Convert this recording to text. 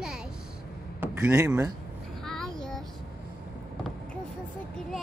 Güney mi? Hayır. Kafası güneş.